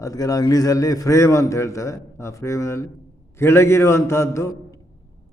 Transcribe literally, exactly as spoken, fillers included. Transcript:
ಅದಕ್ಕೆ ನಾವು ಇಂಗ್ಲೀಷಲ್ಲಿ ಫ್ರೇಮ್ ಅಂತ ಹೇಳ್ತೇವೆ. ಆ ಫ್ರೇಮಿನಲ್ಲಿ ಕೆಳಗಿರುವಂಥದ್ದು.